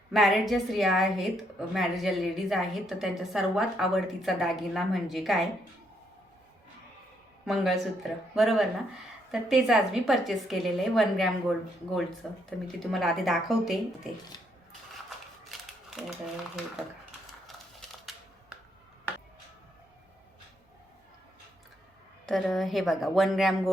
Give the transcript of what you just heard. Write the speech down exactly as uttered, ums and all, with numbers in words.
Married ज्या स्त्रिया आहेत, मॅरिड ज्या लेडीज आहेत, तर त्यांच्या सर्वात आवडतीचा दागिना म्हणजे काय? मंगळसूत्र, बरोबर ना? तर तेच आज मी परचेस केलेलं आहे one gram gold गोल्डचं. तर मी ते तुम्हाला आधी दाखवते ते. तर हे बघा. तर हे बघा, one gram gold.